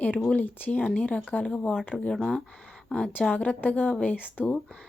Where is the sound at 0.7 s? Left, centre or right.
Left.